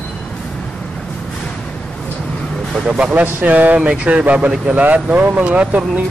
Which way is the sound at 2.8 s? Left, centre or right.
Centre.